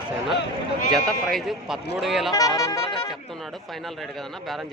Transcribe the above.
జత ప్రైజ్ 13,600గా చెప్తున్నాడు. Final rate కదన్నా, బేరం.